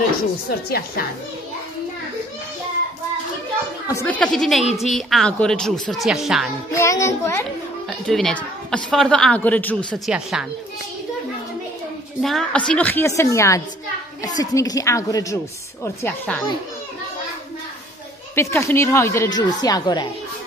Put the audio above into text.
Y drws o'r tu allan? Os beth gallu di wneud i agor y drws o'r tu allan? Ni angen gwyrdd? 2 funud. Os ffordd o agor y drws o'r tu allan? Na, os un o chi y syniad sut ni'n gallu agor y drws o'r tu allan? Beth gallwn ni rhoi ar y drws i agor e?